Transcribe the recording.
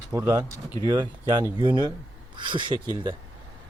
Buradan giriyor. Yani yönü şu şekilde.